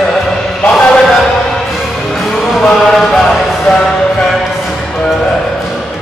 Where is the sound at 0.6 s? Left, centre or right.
Centre.